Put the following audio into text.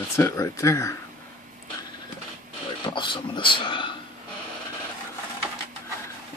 That's it right there. Wipe off some of this.